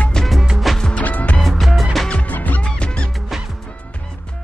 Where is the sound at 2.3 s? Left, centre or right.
Left.